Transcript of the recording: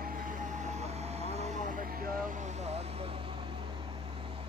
کھانا انہاں دا، کرایہ انہاں دا، ہر شے۔